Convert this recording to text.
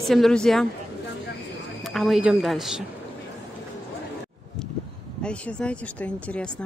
Всем, друзья, а мы идем дальше. А еще знаете, что интересно?